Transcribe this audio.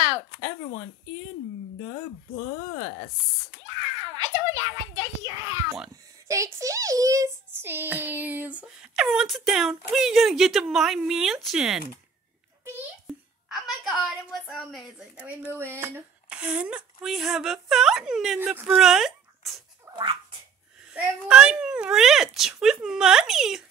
Out. Everyone in the bus. No, I don't have a video. One. Say cheese. Cheese. Everyone sit down. We're gonna get to my mansion. Oh my god, it was amazing. Then we move in. And we have a fountain in the front. What? Everyone. I'm rich with money.